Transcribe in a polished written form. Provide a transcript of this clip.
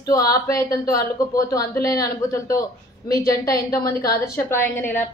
ఆప్యాయతలతో అల్లుకుపోతూ అంతులేని అనుభూతులతో మీ జంట ఎంతో మందికి ఆదర్శప్రాయంగా.